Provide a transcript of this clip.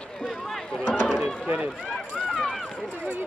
Get in, get in, get in.